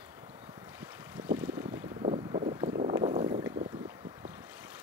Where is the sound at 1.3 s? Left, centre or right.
Centre.